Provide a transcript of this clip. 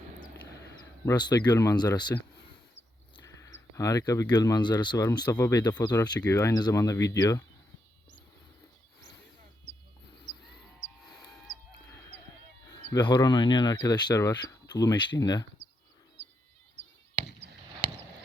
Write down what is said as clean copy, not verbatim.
Burası da göl manzarası. Harika bir göl manzarası var. Mustafa Bey de fotoğraf çekiyor. Aynı zamanda video. Ve horon oynayan arkadaşlar var. Tulum eşliğinde.